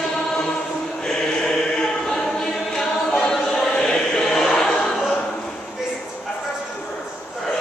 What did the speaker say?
When you're young. I forgot to do the words. Sorry.